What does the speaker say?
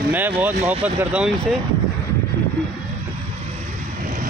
मैं बहुत मोहब्बत करता हूँ इनसे।